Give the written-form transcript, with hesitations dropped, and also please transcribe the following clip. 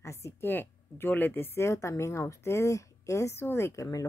Así que yo les deseo también a ustedes eso de que me lo